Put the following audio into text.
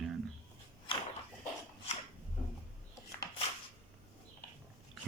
Yani.